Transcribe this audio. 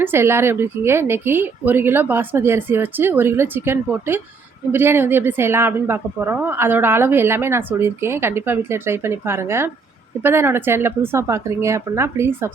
Friends, எல்லோரும் எப்படி இருக்கீங்க? இன்றைக்கி 1 கிலோ பாஸ்மதி அரிசியை வச்சு 1 கிலோ சிக்கன் போட்டு பிரியாணி வந்து எப்படி செய்யலாம் அப்படின்னு பார்க்க போகிறோம். அதோட அளவு எல்லாமே நான் சொல்லியிருக்கேன். கண்டிப்பாக வீட்டில் ட்ரை பண்ணி பாருங்கள். இப்போ தான் என்னோடய சேனலை புதுசாக பார்க்குறீங்க அப்படின்னா ப்ளீஸ்.